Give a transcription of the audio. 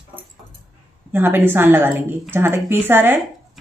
यहाँ पे निशान लगा लेंगे जहां तक पीस आ रहा है।